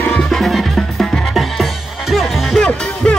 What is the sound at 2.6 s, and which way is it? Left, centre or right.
Music, centre.